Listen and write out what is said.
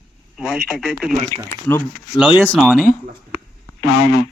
Voice stuck అవుతుంది. నువ్వు love చేస్తున్నావని? అవును.